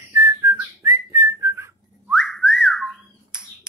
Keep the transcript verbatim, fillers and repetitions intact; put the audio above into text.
(no speech)